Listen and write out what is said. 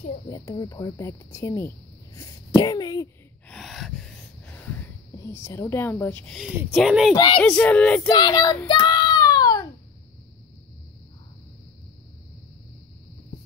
We have to report back to Timmy. Timmy! He settled down, Butch. Timmy is a little... Settle down!